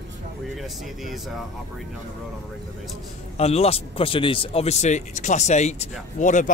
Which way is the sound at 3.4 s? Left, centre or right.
Left.